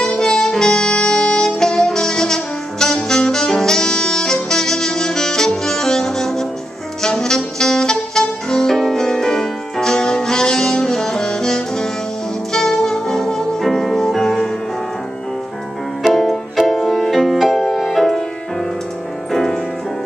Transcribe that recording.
(no speech)